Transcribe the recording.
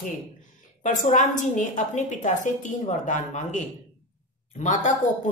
थे। परशुराम जी ने अपने पिता से 3 वरदान मांगे। माता को।